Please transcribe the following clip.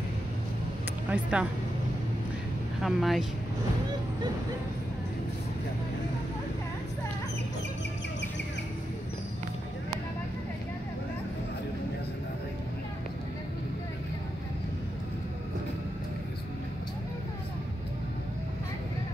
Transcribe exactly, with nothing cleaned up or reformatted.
Ahí está. Jamay.